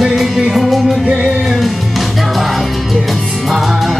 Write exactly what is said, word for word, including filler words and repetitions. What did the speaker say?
Take me home again. Now I can smile.